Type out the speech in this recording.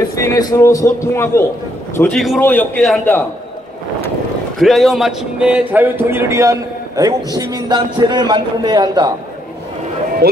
SNS로 소통하고 조직으로 엮여야 한다. 그래야 마침내 자유통일을 위한 애국시민단체를 만들어내야 한다.